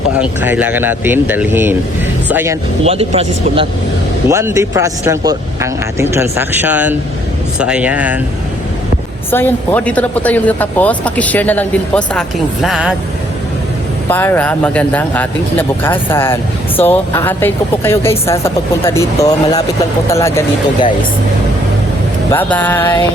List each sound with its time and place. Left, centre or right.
0.2 s speech: centre
2.8 s a man's voice: right
4.3 s speech: centre
9.3 s speech: centre
14.1 s speech: centre
22.3 s speech: centre